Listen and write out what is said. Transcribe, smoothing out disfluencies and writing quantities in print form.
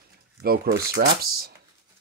Velcro straps.